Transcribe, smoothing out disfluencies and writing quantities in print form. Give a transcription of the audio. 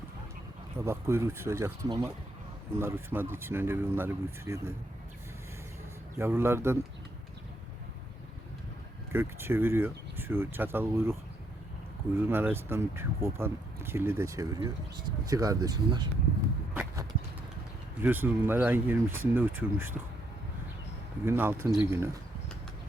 Sabah kuyruğu uçuracaktım ama bunlar uçmadığı için önce bir bunları bir uçurayım dedim. Yavrulardan gök çeviriyor. Şu çatal kuyruk, kuyruğun arasından bir tüy kopan kirli de çeviriyor. İki kardeş bunlar. Biliyorsunuz bunları ayın 22'sinde uçurmuştuk. Bugün 6. günü.